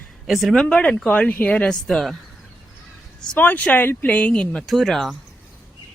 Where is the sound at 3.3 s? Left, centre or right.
Left; by 5.0 s centre.